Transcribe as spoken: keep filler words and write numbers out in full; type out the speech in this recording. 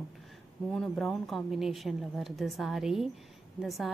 மூணு ப்ரௌன் காம்பினேஷனில் வருது சாரி. இந்த சாரி.